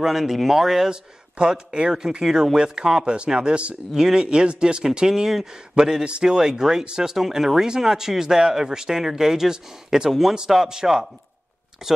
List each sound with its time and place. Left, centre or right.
0.0 s speech: centre
1.4 s speech: right
3.2 s speech: right
3.9 s speech: centre